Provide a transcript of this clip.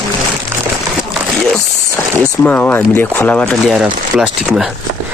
यसमा हो हामीले खोलाबाट ल्याएर प्लास्टिकमा।